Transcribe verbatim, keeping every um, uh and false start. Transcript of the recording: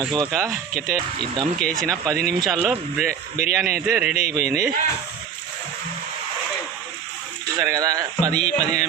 నాకు ఒక కెతే ఈ దమ్కి వేసిన పది నిమిషాల్లో బిర్యానీ అయితే రెడీ అయిపోయింది. చూసారు కదా, పది పదిహేను.